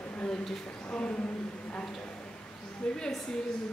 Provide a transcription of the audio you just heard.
Really different way after. Maybe I see it in the